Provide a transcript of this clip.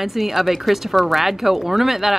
Reminds me of a Christopher Radko ornament that